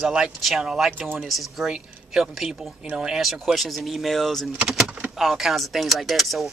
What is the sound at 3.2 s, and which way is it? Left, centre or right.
Speech, centre.